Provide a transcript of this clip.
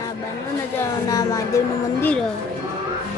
આ બહારનો નજારો, આ મહાદેવનું મંદિર.